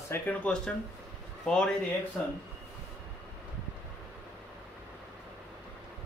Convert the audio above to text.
Second question, for a reaction.